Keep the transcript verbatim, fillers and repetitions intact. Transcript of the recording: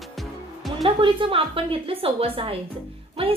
मुंडाखोलीचं माप पण घेतलं सव्वा सहा इंच. मग हे.